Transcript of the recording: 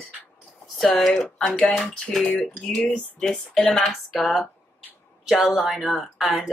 So I'm going to use this Illamasqua gel liner and